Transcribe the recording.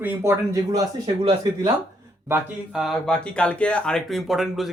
Important যেগুলো আছে সেগুলো আজকে দিলাম, বাকি কালকে আরেকটু ইম্পর্টেন্টগুলো।